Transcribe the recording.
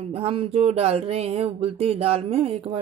हम जो डाल रहे हैं उबलती हुई दाल में एक बार।